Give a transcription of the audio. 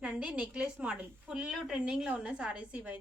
అండి. Necklace model full ట్రెండింగ్లో ఉన్న సారీస్ ఇవైతే.